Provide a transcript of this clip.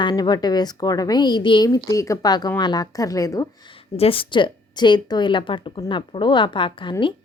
దాన్ని బట్టి వేసుకోవడమే. ఇది ఏమి తీగ పాకం అలా అక్కర్లేదు. జస్ట్ చేత్తో ఇలా పట్టుకున్నప్పుడు ఆ పాకాన్ని.